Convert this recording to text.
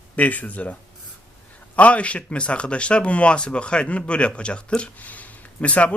500 lira. A işletmesi arkadaşlar bu muhasebe kaydını böyle yapacaktır. Mesela